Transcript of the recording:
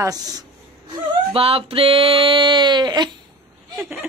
বাপরে।